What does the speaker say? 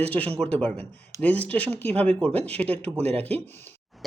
Registration করতে পারবেন। Registration কিভাবে করবেন সেটা একটু বলে রাখি।